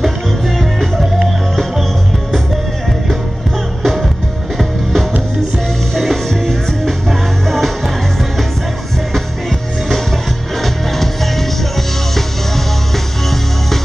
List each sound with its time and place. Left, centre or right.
0.6 s music: centre
3.8 s music: centre
5.9 s music: centre
9.1 s music: centre
12.5 s music: centre